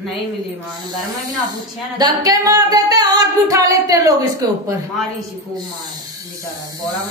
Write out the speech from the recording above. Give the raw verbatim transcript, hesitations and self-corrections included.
नहीं मिली मां, घर में भी ना पूछे ना, धक्के मार देते, हाथ भी उठा लेते लोग इसके ऊपर। मारी सी खूब मार बेचारा बोला।